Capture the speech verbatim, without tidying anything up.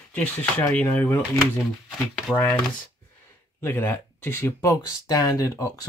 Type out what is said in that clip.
Just to show you know we're not using big brands. Look at that, just your bog standard OXO.